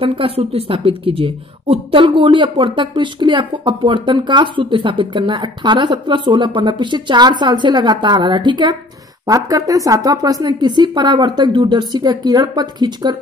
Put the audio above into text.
का सूत्र स्थापित कीजिए। उत्तल गोलीय अपवर्तक पृष्ठ के लिए आपको अपवर्तन का सूत्र स्थापित करना है। 18, 17, 16, 15 पिछले 4 साल से लगातार आ रहा है। ठीक है, बात करते हैं सातवां प्रश्न, किसी परावर्तक दूरदर्शी का किरण पथ खींचकर